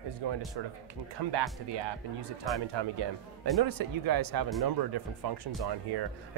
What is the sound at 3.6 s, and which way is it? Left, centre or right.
Speech, right.